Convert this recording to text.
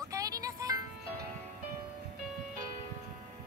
おかえりなさい。